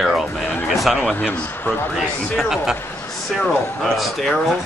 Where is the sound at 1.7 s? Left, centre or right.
Left.